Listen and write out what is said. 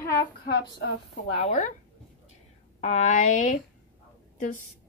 Half cups of flour. I just